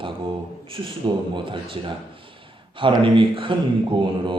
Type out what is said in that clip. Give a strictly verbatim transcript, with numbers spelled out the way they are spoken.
못하고 추수도 못할지라. 하나님이 큰 구원으로.